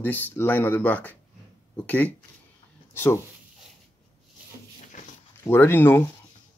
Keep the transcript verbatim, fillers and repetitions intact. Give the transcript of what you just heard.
This line at the back. Okay, so we already know.